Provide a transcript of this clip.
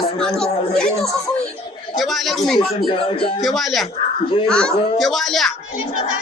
केव्हा आल्या तुम्ही? केव्हा आल्या? केव्हा आल्या?